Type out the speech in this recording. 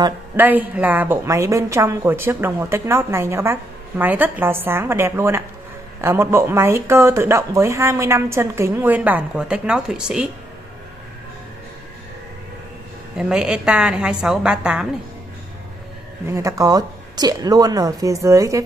Đây là bộ máy bên trong của chiếc đồng hồ Technos này nha các bác. Máy rất là sáng và đẹp luôn ạ. Một bộ máy cơ tự động với 20 năm chân kính nguyên bản của Technos Thụy Sĩ. Đấy, máy ETA này 2638 này. Người ta có chuyện luôn ở phía dưới cái.